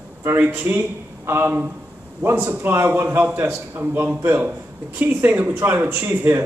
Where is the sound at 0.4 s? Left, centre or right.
Right.